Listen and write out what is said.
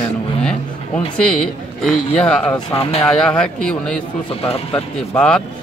हुए हैं, उनसे यह सामने आया है कि 1977 के बाद।